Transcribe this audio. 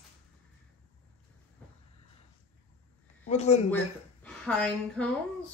Woodland. With pine cones.